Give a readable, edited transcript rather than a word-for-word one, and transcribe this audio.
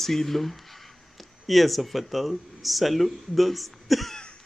Y eso fue todo. Saludos.